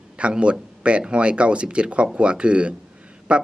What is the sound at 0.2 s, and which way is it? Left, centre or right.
Speech, right.